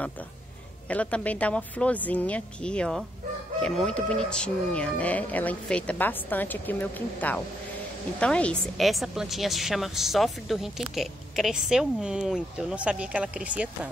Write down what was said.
Ela também dá uma florzinha aqui, ó, que é muito bonitinha, né? Ela enfeita bastante aqui o meu quintal. Então é isso. Essa plantinha se chama Sofre do Rim Quem Quer. Cresceu muito, eu não sabia que ela crescia tanto.